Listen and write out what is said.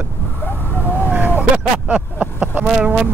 Man, one.